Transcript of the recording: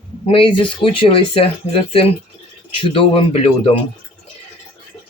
Ми зіскучилися за цим чудовим блюдом.